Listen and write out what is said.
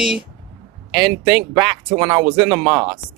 And think back to when I was in the mosque.